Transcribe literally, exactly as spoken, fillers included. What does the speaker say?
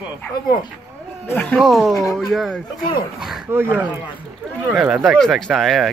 Oh, yes. Oh, yes. Έλα, εντάξει, εντάξει, τα, ε.